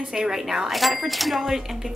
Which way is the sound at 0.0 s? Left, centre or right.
Right.